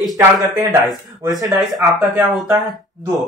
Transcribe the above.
Start करते हैं dice. वैसे डाइस आपका क्या होता है, दो।